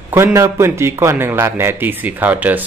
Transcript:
ၵူၼ်းၼႂ်းပိုၼ်ႉတီႈၵေႃႉၼိုင်ႈ လၢတ်ႈၼႄတီႈသိုဝ်ႇၶၢဝ်ႇ The